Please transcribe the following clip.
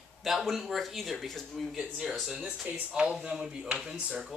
That wouldn't work either because we would get 0. So in this case, all of them would be open circles.